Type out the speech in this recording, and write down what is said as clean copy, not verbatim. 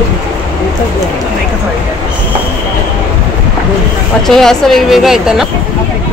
अच्छा, हे असं वेगवेगळं येतं ना?